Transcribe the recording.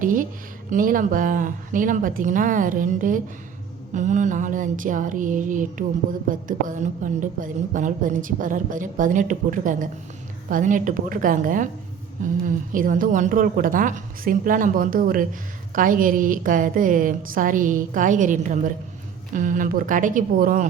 நீளம் பார்த்திங்கன்னா 2 3 4 5 6 7 8 9 10 11 12 13 14 15 16 17 18 போட்டிருக்காங்க. 18 போட்டிருக்காங்க. இது வந்து ஒன் ரோல் கூட தான். சிம்பிளாக நம்ம வந்து ஒரு காய்கறி இது சாரி காய்கறின்ற மாதிரி நம்ம ஒரு கடைக்கு போகிறோம்.